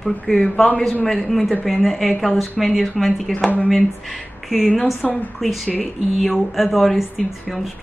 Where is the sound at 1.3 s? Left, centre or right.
Centre.